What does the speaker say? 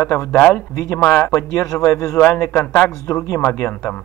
Вдаль, видимо, поддерживая визуальный контакт с другим агентом.